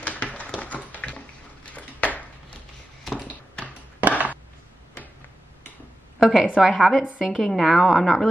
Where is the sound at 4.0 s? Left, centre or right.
Right.